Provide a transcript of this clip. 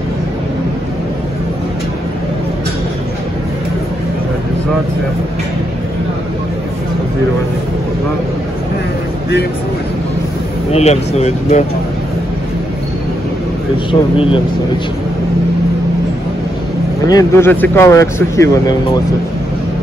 Реалізація. Обірвані провода. Вільямсович, да. Пішов Вільямсович. Мені дуже цікаво, як сухі вони вносять.